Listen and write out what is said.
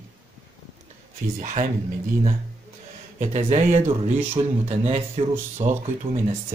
في زحام المدينة يتزايد الريش المتناثر الساقط من.